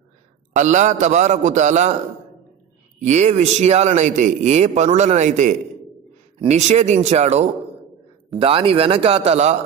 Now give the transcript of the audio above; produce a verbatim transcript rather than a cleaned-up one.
అల్లా తబారకు తాలా ఏ విషయాలనైతే, ఏ పనులనైతే నిషేధించాడో దాని వెనకాతల.